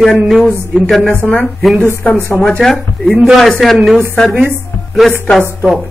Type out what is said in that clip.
News International, Hindustan Samachar, Indo Asian News Service, Press Trust of.